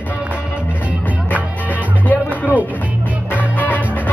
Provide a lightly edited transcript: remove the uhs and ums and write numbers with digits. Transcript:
Первый круг.